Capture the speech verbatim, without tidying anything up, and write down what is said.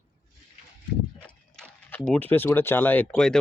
Boot space కూడా చాలా ఎక్కువ అయితే.